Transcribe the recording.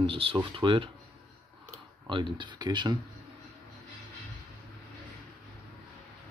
Software identification.